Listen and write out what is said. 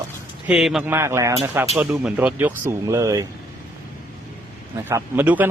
เท่มากๆแล้วนะครับ ก็ดูเหมือนรถยกสูงเลย นะครับ มาดูกัน